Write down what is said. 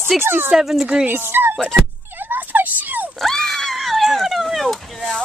67 degrees. What? I lost my shoe. No, no, no.